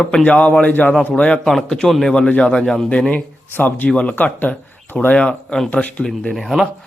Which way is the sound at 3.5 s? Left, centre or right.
Left.